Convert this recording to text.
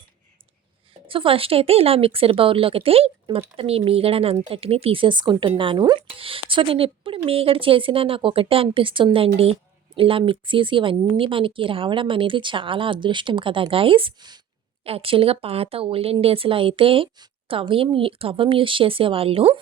So first అయితే ఇలా mixer బౌల్లోకి అయితే మొత్తం ఈ మీగడని అంతటిని తీసేసుకుంటున్నాను. సో నేను ఎప్పుడు మీగడ చేసినా నాకు ఒకటే అనిపిస్తుందండి, ఇలా మిక్సీస్ ఇవన్నీ మనకి రావడం అనేది చాలా అదృష్టం కదా గైస్. యాక్చువల్గా పాత ఓల్డెన్ డేస్లో అయితే కవ్వం యూస్ చేసేవాళ్ళు.